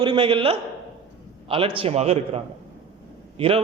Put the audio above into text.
உரிமைகள்ல அலட்சியமாக இருக்கிறாங்க. இரவு.